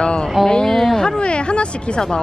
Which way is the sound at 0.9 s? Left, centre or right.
Left.